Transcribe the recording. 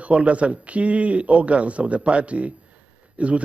Stakeholders and key organs of the party is with